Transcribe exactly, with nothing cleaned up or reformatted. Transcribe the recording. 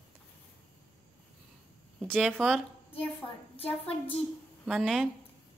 J for? J for J for jeep. ମାନେ?